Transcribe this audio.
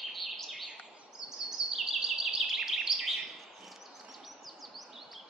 (no speech)